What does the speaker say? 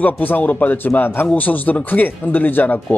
부상으로 빠졌지만 한국 선수들은 크게 흔들리지 않았고.